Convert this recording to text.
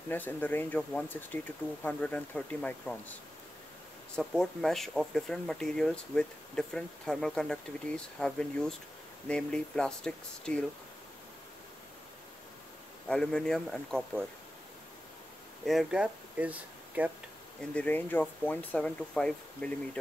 In the range of 160 to 230 microns. Support mesh of different materials with different thermal conductivities have been used, namely plastic, steel, aluminum and copper. Air gap is kept in the range of 0.7 to 5 mm.